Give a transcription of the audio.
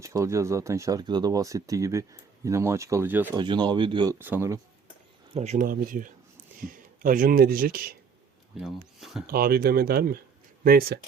Kalacağız zaten, şarkıda da bahsettiği gibi yine mi aç kalacağız? Acun abi diyor sanırım. Acun abi diyor. Acun ne diyecek? Bilemem. Abi deme der mi? Neyse.